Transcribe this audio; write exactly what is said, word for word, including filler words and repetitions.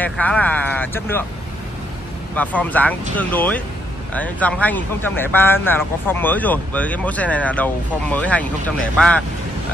Khá là chất lượng và form dáng tương đối. Đấy, dòng hai nghìn không trăm lẻ ba là nó có form mới rồi. Với cái mẫu xe này là đầu form mới hai nghìn không trăm lẻ ba.